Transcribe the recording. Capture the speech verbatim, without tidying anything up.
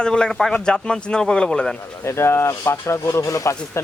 বলে একটা পাকড়ার জাতমান চিনার উপায়গুলো বলে দেন। এটা পাকড়া গরু হলো পাকিস্তানি।